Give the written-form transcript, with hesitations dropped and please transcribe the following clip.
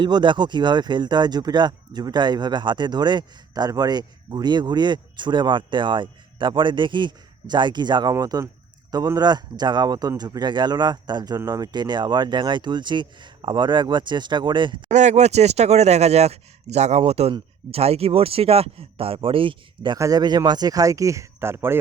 ফেলবো। দেখো কীভাবে ফেলতে হয় ঝুপিটা। ঝুপিটা এইভাবে হাতে ধরে তারপরে ঘুরিয়ে ঘুরিয়ে ছুঁড়ে মারতে হয়। তারপরে দেখি যায় কি জায়গা মতন। তো বন্ধুরা, জায়গা মতন ঝুপিটা গেল না, তার জন্য আমি টেনে আবার ড্যাঙায় তুলছি। আবারও একবার চেষ্টা করে দেখা যাক জায়গা মতন যায় কি বড়শিটা। তারপরেই দেখা যাবে যে মাছে খায় কি। তারপরেই।